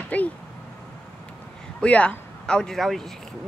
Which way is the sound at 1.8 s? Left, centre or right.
Centre.